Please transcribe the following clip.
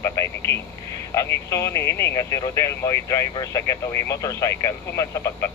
Patay ni King. Ang igsoon niini nga si Rodel mo'y driver sa getaway motorcycle human sa pagpatay.